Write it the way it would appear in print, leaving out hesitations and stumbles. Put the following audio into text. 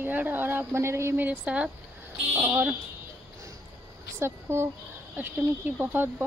और आप बने रहिए मेरे साथ। और सबको अष्टमी की बहुत।